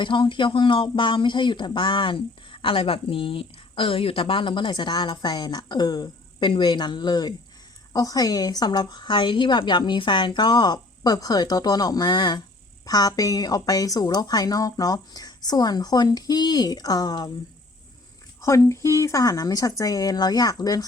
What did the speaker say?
ท่องเที่ยวข้างนอกบ้างไม่ใช่อยู่แต่บ้าน อะไรแบบนี้ เออ อยู่แต่บ้านแล้วเมื่อไหร่จะได้ละแฟนอะเออ เป็น way นั้นเลย โอเคสำหรับใครที่แบบอยากมีแฟนก็เปิดเผยตัวตนออกมา พาไปออกไปสู่โลกภายนอกเนาะส่วนคนที่สถานะไม่ชัดเจนแล้วอยากเลื่อน